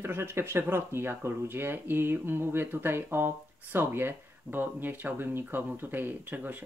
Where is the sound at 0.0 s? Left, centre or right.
Right.